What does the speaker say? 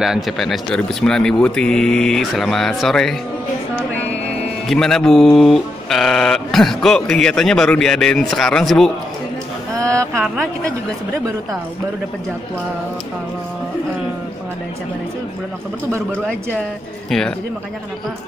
Dan CPNS 2009 Ibu Uti, selamat sore. Sore. Gimana Bu? Kok kegiatannya baru diadain sekarang sih Bu? Karena kita juga sebenarnya baru tahu, baru dapat jadwal kalau pengadaan CPNS itu bulan Oktober tuh baru-baru aja. Nah, jadi makanya kenapa